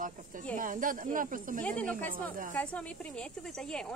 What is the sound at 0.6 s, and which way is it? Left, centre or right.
Speech, right.